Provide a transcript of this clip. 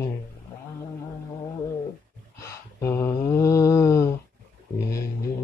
Yeah.